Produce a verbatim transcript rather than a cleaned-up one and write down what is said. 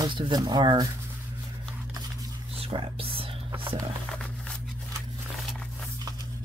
Most of them are scraps, so.